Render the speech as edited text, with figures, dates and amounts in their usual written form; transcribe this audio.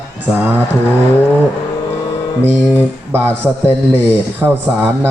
สาธุ มีบาตรสเตนเลสข้าวสาร